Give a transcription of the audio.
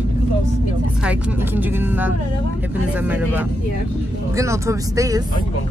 Serginin ikinci gününden hepinize merhaba. Bugün otobüsteyiz.